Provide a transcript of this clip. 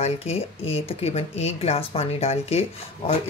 के ये तकरीबन 1 ग्लास पानी डाल के और।